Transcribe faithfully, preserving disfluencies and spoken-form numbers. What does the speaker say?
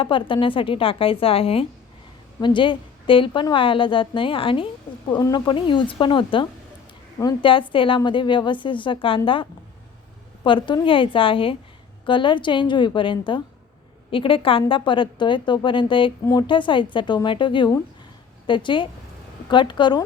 परतण्यासाठी टाकायचा आहे. म्हणजे तेल पण वायाला जात नाही आणि पूर्णपणे यूज पण होतं. म्हणून त्याच तेलामध्ये व्यवस्थित असा कांदा परतून घ्यायचा आहे कलर चेंज होईपर्यंत. इकडे कांदा परततोय तोपर्यंत एक मोठ्या साईजचा टोमॅटो घेऊन त्याचे कट करून.